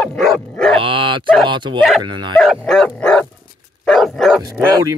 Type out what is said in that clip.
Lots and lots of walking tonight. We squirreled him.